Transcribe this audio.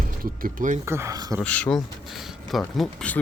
Тут тепленько, хорошо. Так, ну пішли.